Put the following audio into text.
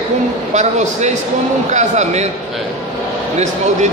Para vocês como um casamento. Nesse molde.